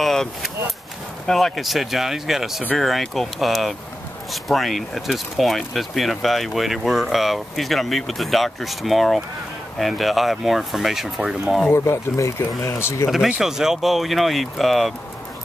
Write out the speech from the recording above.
And like I said, John, he's got a severe ankle sprain at this point that's being evaluated. He's going to meet with the doctors tomorrow, and I'll have more information for you tomorrow. What about DeMeco now? Is he DeMeco's elbow, you know, he.